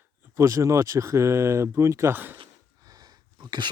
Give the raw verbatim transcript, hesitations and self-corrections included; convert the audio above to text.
По жіночих е, бруньках. Поки що.